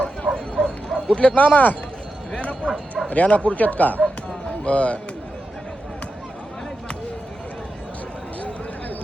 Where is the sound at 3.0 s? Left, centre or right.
Left.